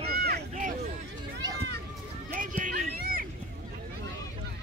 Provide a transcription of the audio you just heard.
Go, Jamie!